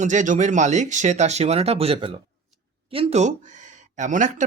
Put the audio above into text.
যে জমির মালিক সে তার সীমানাটা বুঝে পেল। কিন্তু এমন একটা